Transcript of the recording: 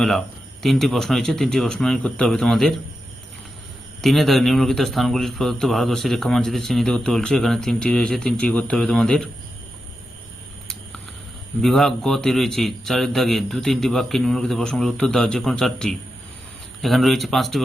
মেলাও। তিনটি প্রশ্ন রয়েছে, তিনটি প্রশ্নই করতে হবে তোমাদের। তিনে দাগে নিম্নলিখিত স্থানগুলির প্রদত্ত ভারতবর্ষের রেখা মানচিত্রে চিহ্নিত করতে বলছে। এখানে তিনটি রয়েছে, তিনটি করতে হবে তোমাদের। বিভাগ গতে রয়েছে চারের দাগে দু তিনটি বাক্যে নিম্নলিখিত প্রশ্নগুলির উত্তর দাও, যে কোনো চারটি। এখানে রয়েছে পাঁচটি।